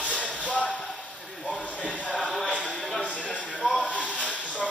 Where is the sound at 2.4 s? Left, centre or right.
Left.